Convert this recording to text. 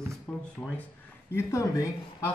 Expansões e também a